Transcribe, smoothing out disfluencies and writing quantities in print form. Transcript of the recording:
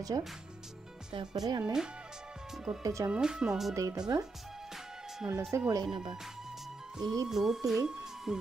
ତାପରେ ଆମେ ଗୋଟେ ଚାମଚ ମହୁ ଦେଇଦେବା, ଭଲସେ ଗୋଳେଇ ନେବା। ଏହି ବ୍ଲୁ ଟି।